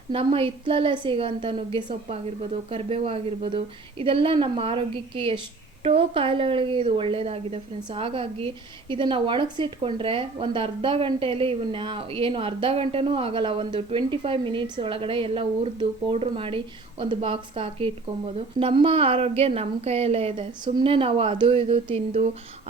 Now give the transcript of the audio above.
ನಮ್ಮ ಹಿತ್ತಲಲ್ಲೇ ಸಿಗೋಂಥ ನುಗ್ಗೆ ಸೊಪ್ಪಾಗಿರ್ಬೋದು, ಕರಿಬೇವು ಆಗಿರ್ಬೋದು, ಇದೆಲ್ಲ ನಮ್ಮ ಆರೋಗ್ಯಕ್ಕೆ ಎಷ್ಟೋ ಕಾಯಿಲೆಗಳಿಗೆ ಇದು ಒಳ್ಳೆಯದಾಗಿದೆ ಫ್ರೆಂಡ್ಸ್. ಹಾಗಾಗಿ ಇದನ್ನು ಒಣಗಿಸಿಟ್ಕೊಂಡ್ರೆ ಒಂದು ಅರ್ಧ ಗಂಟೆಯಲ್ಲಿ ಇವನ್ನ ಏನು ಅರ್ಧ ಗಂಟೆನೂ ಆಗೋಲ್ಲ, ಒಂದು 25 ಮಿನಿಟ್ಸ್ ಒಳಗಡೆ ಎಲ್ಲ ಹುರಿದು ಪೌಡ್ರ್ ಮಾಡಿ ಒಂದು ಬಾಕ್ಸ್ಗೆ ಹಾಕಿ ಇಟ್ಕೊಬೋದು. ನಮ್ಮ ಆರೋಗ್ಯ ನಮ್ಮ ಕೈಯಲ್ಲೇ ಇದೆ. ಸುಮ್ಮನೆ ನಾವು ಅದು ಇದು ತಿಂದು.